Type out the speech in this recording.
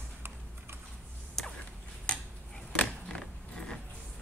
(no speech)